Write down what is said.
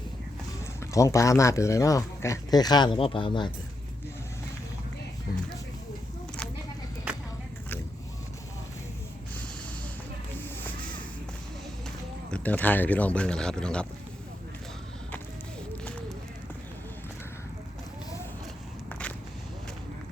ของป๋าอำนาจเป็นไรเนาะกะเทข้านหรือว่าป๋าอำนาจ เป็นแนวทางให้พี่น้องเบิ่งกันนะครับพี่น้องครับ